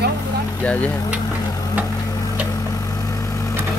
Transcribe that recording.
Dạ dạ.